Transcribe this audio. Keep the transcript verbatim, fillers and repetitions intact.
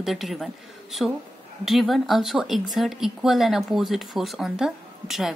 The driven. So driven also exert equal and opposite force on the driver.